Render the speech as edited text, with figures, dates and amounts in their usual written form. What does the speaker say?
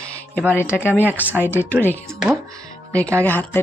এবার এটাকে আমি এক সাইডে একটু রেখে দেবো, রেখে আগে হাতটা।